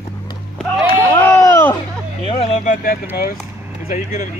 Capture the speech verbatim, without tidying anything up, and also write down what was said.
Oh! You know what I love about that the most? Is that you could have